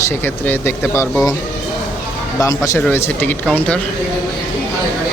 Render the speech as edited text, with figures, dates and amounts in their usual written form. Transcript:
সেক্ষেত্রে দেখতে পারবো বাম পাশে রয়েছে টিকিট কাউন্টার।